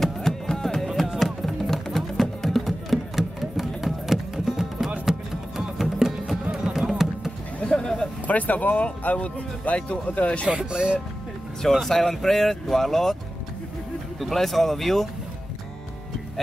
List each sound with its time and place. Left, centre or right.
0.0 s music: centre
5.9 s music: centre
7.6 s a sound: centre
8.3 s speech: left
10.7 s speech: right
11.7 s speech: centre
14.2 s speech: centre